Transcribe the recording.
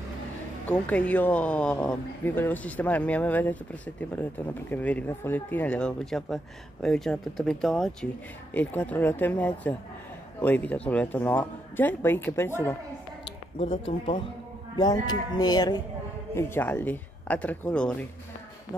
Comunque io mi volevo sistemare, mi aveva detto per settembre, ho detto no perché veniva Follettina, avevo già l'appuntamento oggi e il 4 alle 8:30, ho evitato, ho detto no. Già poi i capelli sono, guardate un po', bianchi, neri e gialli, a tre colori. No.